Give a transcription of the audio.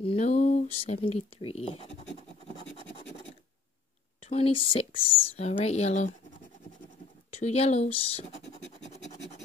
No 73. 26. All right, yellow. Two yellows.